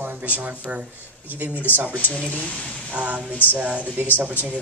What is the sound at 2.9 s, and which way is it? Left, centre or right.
A man's voice, right.